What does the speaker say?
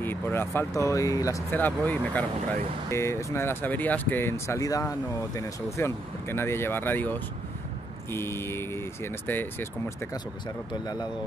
Y por el asfalto y las aceras voy y me cargo un radio. Es una de las averías que en salida no tiene solución, porque nadie lleva radios y si es como este caso, que se ha roto el de al lado.